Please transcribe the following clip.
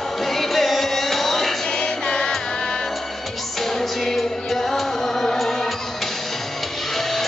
Baby, 언제나 미소 지으며.